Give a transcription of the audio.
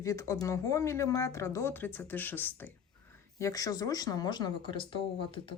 Від 1 мм до 36. Якщо зручно, можна використовувати таку.